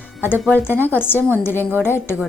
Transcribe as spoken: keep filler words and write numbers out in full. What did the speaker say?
അതുപോലെ തന്നെ കുറച്ച് മുന്തിരിയും കൂടെ ഇട്ട് കൊടുക്കാം.